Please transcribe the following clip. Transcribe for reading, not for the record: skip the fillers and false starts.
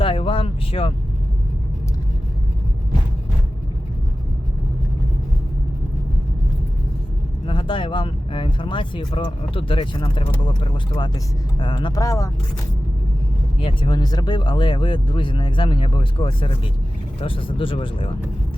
Вам, що нагадаю вам інформацію про. Тут, до речі, нам треба було перелаштуватись направо. Я цього не зробив, але ви, друзі, на екзамені обов'язково це робіть, тому що це дуже важливо.